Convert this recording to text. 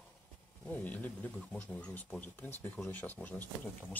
Ну, и либо их можно уже использовать. В принципе, их уже сейчас можно использовать, потому